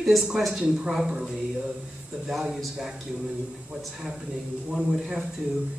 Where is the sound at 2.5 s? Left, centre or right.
Centre.